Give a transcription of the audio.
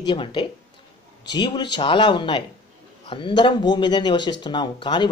అంటే జీవులు చాలా ఉన్నాయి, అందరం భూమి మీద నివసిస్తున్నాము, కానీ.